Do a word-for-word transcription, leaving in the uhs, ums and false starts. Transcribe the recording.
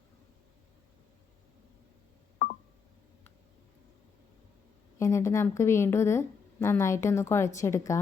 എന്നിട്ട് നമുക്ക് വീണ്ടും ഇത് നന്നായിട്ടൊന്ന് കുഴച്ചെടുക്കാം.